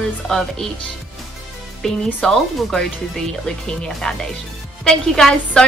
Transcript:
Of each beanie sold will go to the Leukaemia Foundation. Thank you guys so